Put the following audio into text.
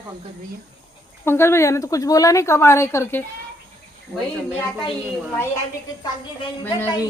पंकज भैया. पंकज भैया ने तो कुछ बोला नहीं कब आ रहे करके. बाई, मी आता माई आली की चालली जाईल. मैंने अभी.